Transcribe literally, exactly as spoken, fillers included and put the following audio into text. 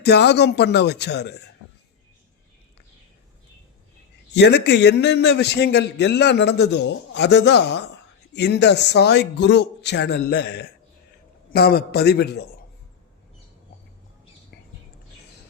தியாகம் பண்ண வச்சாரு. எனக்கு என்னென்ன விஷயங்கள் எல்லாம் நடந்ததோ அதை தான் இந்த சாய் குரு சேனலில் நாம் பதிவிடுறோம்.